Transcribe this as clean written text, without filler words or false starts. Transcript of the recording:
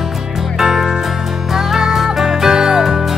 I wanna know.